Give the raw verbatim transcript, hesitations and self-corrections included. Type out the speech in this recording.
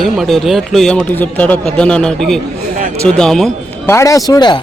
మరి రేట్లు ఏమటుకు చెప్తాడో పెద్దనాన్న అడిగి చూద్దాము. పాడా చూడా.